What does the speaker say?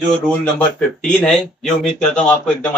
जो rule number 15 है, ये उम्मीद करता हूँ आपको एकदम।